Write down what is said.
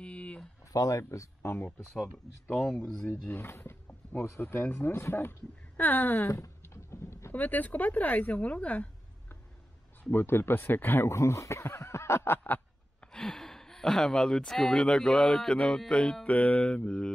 Fala aí, amor, pessoal de Tombos e de... Moço, seu tênis não está aqui. Ah, o meu tênis ficou pra trás, em algum lugar. Botei ele pra secar em algum lugar. Ah, Malu descobrindo agora que não tem tênis.